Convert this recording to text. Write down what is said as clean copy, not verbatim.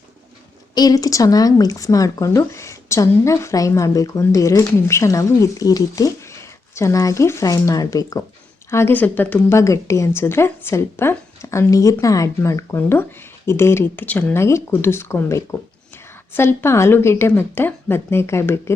ಈ ರೀತಿ ಚೆನ್ನಾಗಿ ಮಿಕ್ಸ್ ಮಾಡಿಕೊಂಡು ಚೆನ್ನಾಗಿ ಫ್ರೈ ಮಾಡಬೇಕು. ಒಂದು 2 ನಿಮಿಷ ನಾವು ಈ ರೀತಿ ಚೆನ್ನಾಗಿ ಫ್ರೈ ಮಾಡಬೇಕು. ಹಾಗೆ ಸ್ವಲ್ಪ ತುಂಬ ಗಟ್ಟಿ ಅನಿಸಿದ್ರೆ ಸ್ವಲ್ಪ ನೀರನ್ನ ಆ್ಯಡ್ ಮಾಡಿಕೊಂಡು ಇದೇ ರೀತಿ ಚೆನ್ನಾಗಿ ಕುದಿಸ್ಕೊಬೇಕು. ಸ್ವಲ್ಪ ಆಲೂಗೆಡ್ಡೆ ಮತ್ತು ಬದನೆಕಾಯಿ ಬೇಕಿದ್ರೆ.